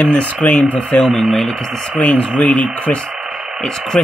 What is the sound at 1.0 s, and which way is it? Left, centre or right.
Speech, centre.